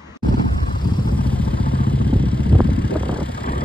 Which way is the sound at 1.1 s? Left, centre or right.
Centre.